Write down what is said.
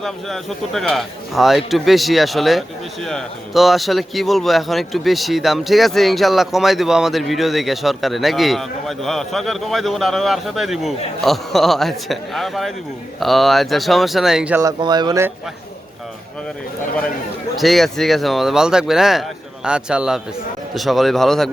70 টাকা। হ্যাঁ, একটু বেশি আসলে। একটু বেশি আসলে। তো আসলে কি বলবো, এখন একটু বেশি দাম। ঠিক আছে, ইনশাল্লাহ কমাই দেবো আমাদের ভিডিও দেখে সরকারে, নাকি? হ্যাঁ, কমাই দেবো। হ্যাঁ, সরকার কমাই দেবো না, আর সাথে দিব। ও আচ্ছা, আর বাড়াই দিব। ও আচ্ছা, সমস্যা নাই, ইনশাল্লাহ কমাইবো না। হ্যাঁ, সরকারে আর বাড়াই দিব। ঠিক আছে, ঠিক আছে মামা, ভালো থাকবেন। হ্যাঁ, আচ্ছা, আল্লাহ হাফেজ। তো সকলেই ভালো থাকবেন।